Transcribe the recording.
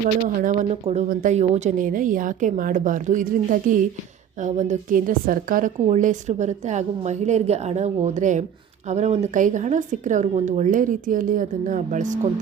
ಹಣವನ್ನು ಕೊಡುವಂಥ ಯೋಜನೆಯನ್ನು ಯಾಕೆ ಮಾಡಬಾರ್ದು? ಇದರಿಂದಾಗಿ ಒಂದು ಕೇಂದ್ರ ಸರ್ಕಾರಕ್ಕೂ ಒಳ್ಳೆಯ ಹೆಸರು ಬರುತ್ತೆ ಹಾಗೂ ಮಹಿಳೆಯರಿಗೆ ಹಣ ಹೋದರೆ ಅವರ ಒಂದು ಕೈಗೆ ಹಣ ಸಿಕ್ಕರೆ ಅವ್ರಿಗೊಂದು ಒಳ್ಳೆಯ ರೀತಿಯಲ್ಲಿ ಅದನ್ನು ಬಳಸ್ಕೊತಾರೆ.